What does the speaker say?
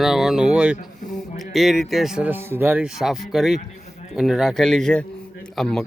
બનાવવાનું હોય એ રીતે સરસ સુધારી સાફ કરી અને રાખેલી છે. આ.